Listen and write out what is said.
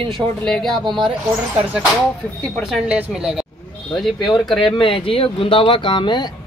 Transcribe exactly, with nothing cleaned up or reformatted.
Shot लेके आप हमारे ऑर्डर कर सकते हो, fifty percent less मिलेगा। लो जी प्योर क्रेप में है जी, ये गुंदा हुआ काम है।